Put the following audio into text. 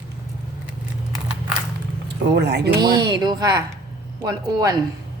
โอ้ หลายอยู่ นี่ดูค่ะ อ้วนๆ